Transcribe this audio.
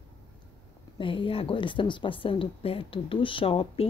E agora estamos passando perto do shopping.